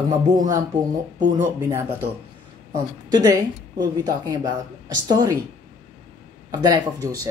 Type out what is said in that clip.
Pag mabunga ang puno, binabato. Today, we'll be talking about a story of the life of Joseph.